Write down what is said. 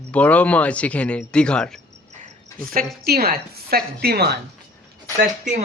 বড় মাছ এখানে দীঘার। শক্তিমান, শক্তিমান, শক্তিমান।